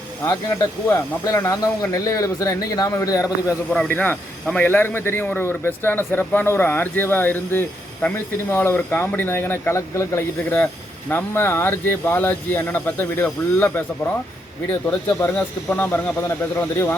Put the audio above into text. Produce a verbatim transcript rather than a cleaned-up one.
ஆக்கங்கட்ட கூவ மாப்பிள்ளையில நான் தான் உங்கள் நெல்லை வேலை பேசுகிறேன். இன்றைக்கி நாம வீடியோ யாரை பற்றி பேச போகிறோம் அப்படின்னா, நம்ம எல்லாருக்குமே தெரியும், ஒரு ஒரு பெஸ்ட்டான சிறப்பான ஒரு ஆர்ஜேவாக இருந்து தமிழ் சினிமாவில் ஒரு காமெடி நாயகனை கலக்கு கலக்கு கலக்கிட்டு இருக்கிற நம்ம ஆர்ஜே பாலாஜி அண்ணனை பற்றி வீடியோ ஃபுல்லாக பேச போகிறோம். வீடியோ தொடர்ச்சியாக பாருங்கள், ஸ்கிப் பண்ணாமல் பாருங்கள், அப்போ தான் நான் பேசுகிறோம் தெரியும். வாங்க.